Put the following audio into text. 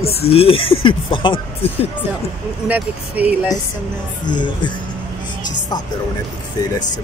Sì, infatti. Un epic fail ASMR. Sì. Ci sta però un epic fail.